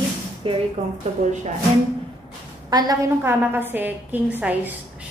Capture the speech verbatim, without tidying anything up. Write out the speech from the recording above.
Very comfortable siya. And ang laki ng kama kasi king size.